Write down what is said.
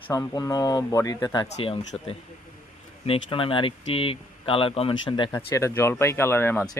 সম্পূর্ণ বডিতে থাকছে এই অংশতে। নেক্সট আমি আরেকটি কালার কম্বিনেশন দেখাচ্ছি, এটা জলপাই কালারের মাঝে।